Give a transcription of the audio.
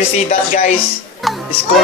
You see that, guys? It's called.